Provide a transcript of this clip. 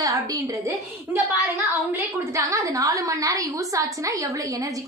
அப்படின்றது. இங்க பாருங்க, அவங்களே கொடுத்துட்டாங்க. அது 4 மணி நேரம் யூஸ் ஆச்சுன்னா எவ்வளவு எனர்ஜி.